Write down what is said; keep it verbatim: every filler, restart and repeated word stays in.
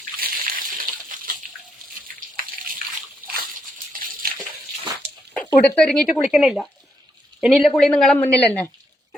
ഉടുത്തൊരുങ്ങിയിട്ട് കുളിക്കുന്നില്ല. ഇനിയില്ല കുളി നിങ്ങളെ മുന്നിൽ തന്നെ.